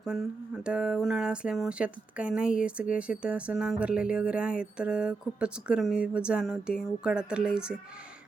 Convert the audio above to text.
पण आता उन्हाळा असल्यामुळे शेतात काही नाही आहे, सगळे शेतं असं नांगरलेले वगैरे आहेत, तर खूपच गरमी जाणवते, उकाडा तर लईच आहे.